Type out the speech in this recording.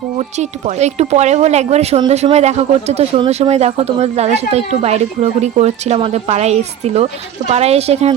করছি একটু পরে। তো একটু পরে বলে একবারে সন্ধ্যার সময় দেখা করছে। তো সন্ধ্যার সময় দেখো তোমাদের দাদার সাথে একটু বাইরে ঘোরাঘুরি করছিলাম, আমাদের পাড়ায় এসেছিলো। তো পাড়ায় এসে এখানে।